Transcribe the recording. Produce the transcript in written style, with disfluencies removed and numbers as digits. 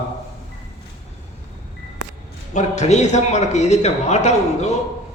మరి కనీసం మనకు ఏదైతే వాటా ఉందో.